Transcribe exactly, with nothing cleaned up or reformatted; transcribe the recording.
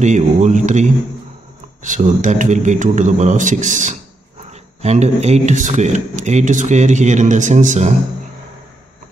Three whole three, so that will be two to the power of six. And eight square, eight square here in the sense uh,